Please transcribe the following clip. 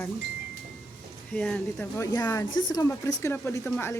Ayan, dito po. Yan. Sis ko, mapresko na po dito, maali.